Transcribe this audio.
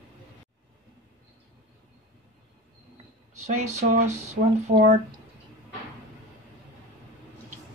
Soy sauce, 1/4.